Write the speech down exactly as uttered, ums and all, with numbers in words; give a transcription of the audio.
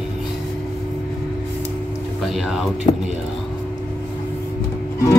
Coba ya audio ini ya.